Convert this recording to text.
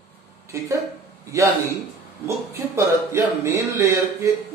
ठीक है, यानी मुख्य परत या मेन लेयर के।